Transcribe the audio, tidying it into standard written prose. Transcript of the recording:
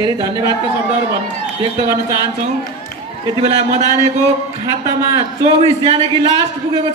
धेरै धन्यवादका शब्दहरू व्यक्त गर्न चाहन्छौँ। यति बेला मदानेको खातामा 24 यानि कि लास्ट पुगेको।